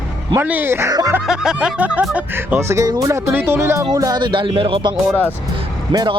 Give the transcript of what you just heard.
Mali! O sige, hula. Tuloy-tuloy lang ang hula ate dahil meron ka pang oras. Meron ka